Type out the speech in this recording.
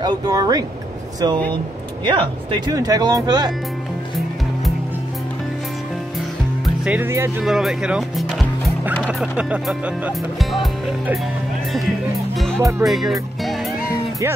Outdoor rink. So yeah, stay tuned, tag along for that. Stay to the edge a little bit, kiddo. Butt breaker. Yeah,